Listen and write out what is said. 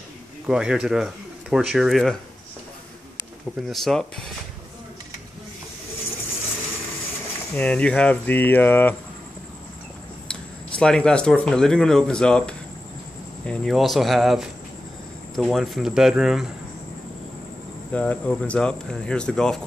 Go out here to the porch area, open this up, and you have the sliding glass door from the living room that opens up, and you also have the one from the bedroom that opens up, and here's the golf